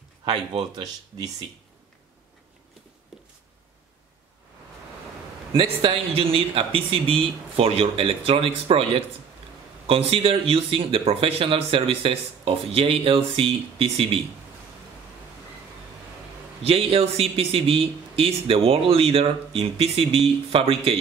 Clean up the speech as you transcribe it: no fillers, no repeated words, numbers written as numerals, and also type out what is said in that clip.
High voltage DC. Next time you need a PCB for your electronics project, consider using the professional services of JLCPCB. JLCPCB is the world leader in PCB fabrication.